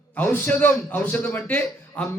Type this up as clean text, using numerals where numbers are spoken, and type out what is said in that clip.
ఔషధం. ఔషధం అంటే ఆ.